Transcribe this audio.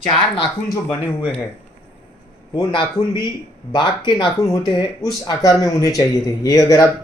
चार नाखून जो बने हुए हैं वो नाखून भी बाघ के नाखून होते हैं, उस आकार में उन्हें चाहिए थे। ये अगर आप